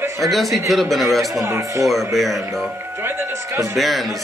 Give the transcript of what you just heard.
I guess he could have been a wrestler before Baron, though. Because Baron is